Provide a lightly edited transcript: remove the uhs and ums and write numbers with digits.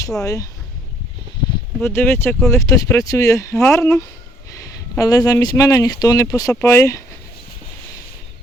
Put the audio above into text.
Пішла я. Бо дивиться, коли хтось працює гарно, але замість мене ніхто не посапає.